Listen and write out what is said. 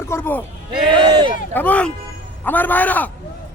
করব। এবং আমার ভাইরা,